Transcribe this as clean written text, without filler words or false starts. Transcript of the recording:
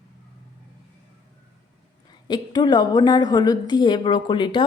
একটু লবণ আর হলুদ দিয়ে ব্রোকলিটা।